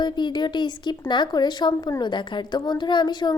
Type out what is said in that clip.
ভিডিওটি স্কিপ না করে সম্পূর্ণ দেখার। তো বন্ধুরা, আমি